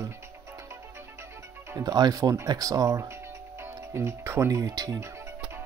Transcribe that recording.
In the iPhone XR in 2018.